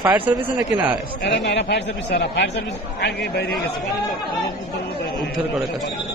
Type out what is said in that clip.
Fire সার্ভিসে নাকি না? এরা না, এরা ফায়ার সার্ভিস, এরা ফায়ার সার্ভিস আগে বাইরে গেছে, উদ্ধার করার কাজ।